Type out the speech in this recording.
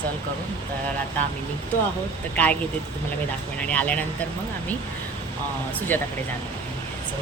चल करून. तर आता आम्ही निघतो आहोत. तर काय घेते ते तुम्हाला मी दाखवेन आणि आल्यानंतर मग आम्ही सुजाताकडे जाणार आहे. सो.